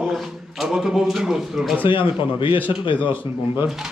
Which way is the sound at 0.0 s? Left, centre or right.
Centre.